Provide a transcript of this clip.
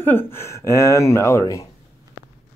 And Mallory.